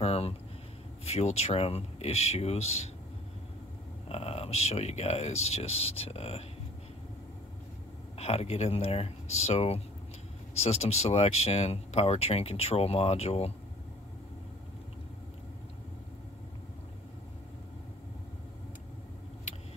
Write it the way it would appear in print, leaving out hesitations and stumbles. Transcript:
Fuel trim issues. I'll show you guys just how to get in there. So system selection, powertrain control module.